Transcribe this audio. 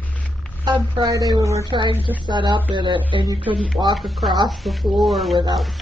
On Friday we were trying to set up in it and you couldn't walk across the floor without